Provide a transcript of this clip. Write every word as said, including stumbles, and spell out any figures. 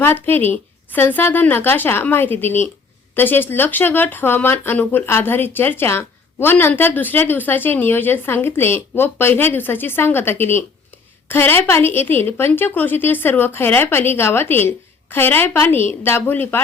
प्रभात फेरी, संसाधन नकाशा माहिती दिली. तसेच लक्ष गट हवामान अनुकूल आधारित चर्चा व नंतर दुसऱ्या दिवसाचे नियोजन सांगितले व पहिल्या दिवसाची सांगता केली. खैरायपाली येथील पंचक्रोशीतील सर्व खैरायपाली गावातील खैरायपाली, दाभोलीपाडा.